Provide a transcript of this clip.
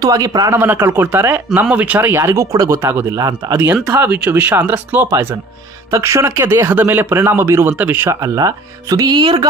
ಪ್ರಾಣವನ್ನ ಕಳ್ಕೊಳ್ತಾರೆ, ನಮ್ಮ ವಿಚಾರ ಯಾರಿಗೂ ಕೂಡ ಗೊತ್ತಾಗೋದಿಲ್ಲ ಅಂತ. ಅದು ಎಂತಹ ವಿಷ ಅಂದ್ರೆ ಸ್ಲೋ ಪಾಯ್ಸನ್. ತಕ್ಷಣಕ್ಕೆ ದೇಹದ ಮೇಲೆ ಪರಿಣಾಮ ಬೀರುವಂತ ವಿಷ ಅಲ್ಲ, ಸುದೀರ್ಘ.